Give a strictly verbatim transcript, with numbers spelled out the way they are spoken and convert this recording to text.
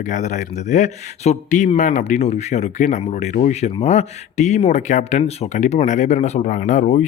Gather ஆயிருந்தது. So team man அப்படின்னு ஒரு விஷயம் இருக்குது. நம்மளுடைய ரோஹித் சர்மா டீமோட கேப்டன். ஸோ கண்டிப்பாக நிறைய பேர் என்ன சொல்கிறாங்கன்னா, ரோஹித்.